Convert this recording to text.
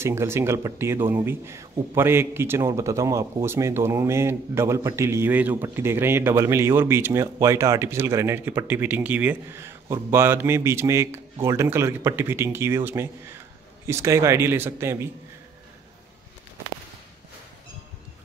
Single single पट्टी है दोनों भी। ऊपर एक किचन और बताता हूँ आपको, उसमें दोनों में डबल पट्टी ली हुई है। जो पट्टी देख रहे हैं ये डबल में ली है और बीच में white artificial granite की पट्टी फिटिंग की हुई है और बाद में बीच में एक गोल्डन कलर की पट्टी फिटिंग की हुई है उसमें। इसका एक आइडिया ले सकते हैं अभी।